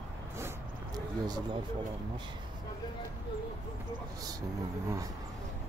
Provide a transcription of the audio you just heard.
Yazılar falan var. Sonra.